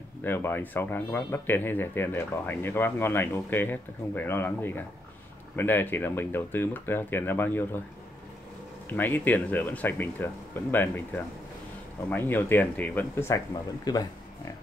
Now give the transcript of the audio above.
Đều bảo hành 6 tháng các bác, đắt tiền hay rẻ tiền đều bảo hành cho các bác ngon lành ok hết, không phải lo lắng gì cả. Vấn đề chỉ là mình đầu tư mức ra tiền ra bao nhiêu thôi. Máy ít tiền rửa vẫn sạch bình thường, vẫn bền bình thường. Còn máy nhiều tiền thì vẫn cứ sạch mà vẫn cứ bền.